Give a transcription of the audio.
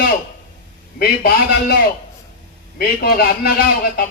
మీ బాధల్లో మీకు ఒక అన్నగా, ఒక